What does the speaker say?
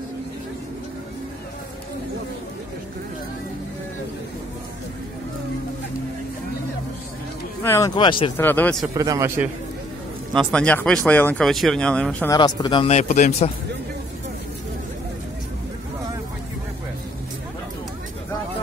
Ну, ялинку ввечері треба дивитися, прийдемо ввечері. У нас на днях вийшла ялинка вечірня, але ми ще не раз прийдемо в неї подивимося.